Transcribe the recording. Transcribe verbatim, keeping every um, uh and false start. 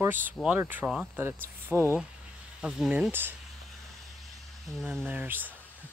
Horse water trough that it's full of mint. And then there's